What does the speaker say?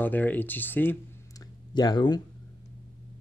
There, HEC, Yahoo.